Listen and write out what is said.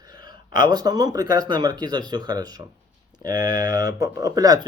А в основном прекрасная маркиза, все хорошо. Апеляцію.